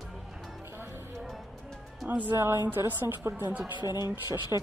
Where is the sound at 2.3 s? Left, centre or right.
Right.